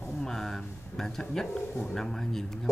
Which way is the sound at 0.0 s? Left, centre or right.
Centre.